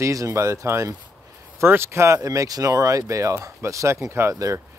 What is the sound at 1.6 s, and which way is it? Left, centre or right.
Speech, right.